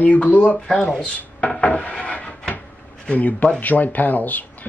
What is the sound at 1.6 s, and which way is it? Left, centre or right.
Rub, left.